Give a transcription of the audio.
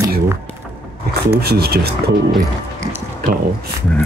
The close is just totally cut off.